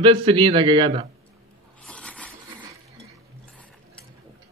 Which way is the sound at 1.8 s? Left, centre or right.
Centre.